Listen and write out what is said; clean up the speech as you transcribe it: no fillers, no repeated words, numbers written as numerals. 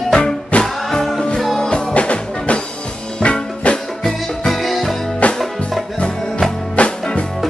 I'm yours.